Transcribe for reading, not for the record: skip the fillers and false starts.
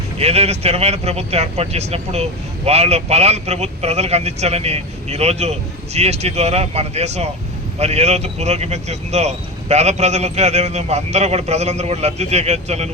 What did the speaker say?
ఏదైనా స్థిరమైన ప్రభుత్వం ఏర్పాటు చేసినప్పుడు వాళ్ళ ఫలాలు ప్రజలకు అందించాలని ఈరోజు GST ద్వారా మన దేశం మరి ఏదైతే పురోగమిస్తుందో పేద ప్రజలకు, అదేవిధంగా అందరూ కూడా ప్రజలందరూ కూడా లబ్ధి చేకూర్చాలని.